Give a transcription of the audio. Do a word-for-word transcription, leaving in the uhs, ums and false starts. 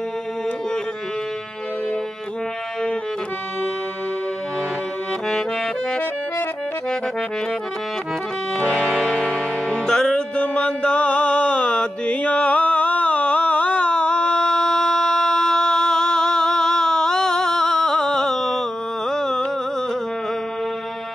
दर्द मंदा दिया।